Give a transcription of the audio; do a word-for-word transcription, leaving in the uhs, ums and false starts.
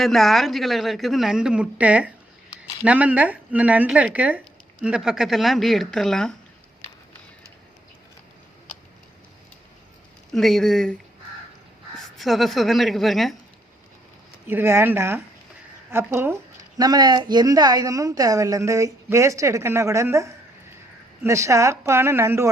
இந்த ஆரஞ்சு கலரில் இருக்கிறது நண்டு முட்டை. நம்ம இந்த இந்த நண்டில் இருக்க இந்த பக்கத்தெல்லாம் இப்படியே எடுத்துடலாம். இந்த இது சொத சொதன்னு இருக்குது பாருங்க, இது வேண்டாம். அப்புறம் நம்ம எந்த ஆயுதமும் தேவையில்லை. இந்த வேஸ்ட் எடுக்கணுன்னா கூட இந்த இந்த ஷார்ப்பான நண்டு.